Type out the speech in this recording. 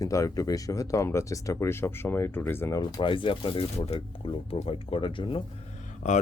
কিন্তু আরেকটু বেশি হয়। তো আমরা চেষ্টা করি সবসময় একটু রিজনেবল প্রাইসে আপনাদের প্রোডাক্টগুলো প্রোভাইড করার জন্য। আর